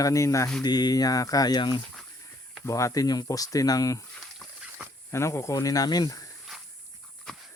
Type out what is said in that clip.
Kanina hindi niya kayang buhatin yung poste ng ano kukunin namin.